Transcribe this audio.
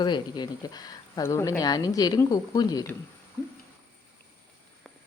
ആയിരിക്കും എനിക്ക്. അതുകൊണ്ട് ഞാനും ചേരും, കുക്കുവും ചേരും.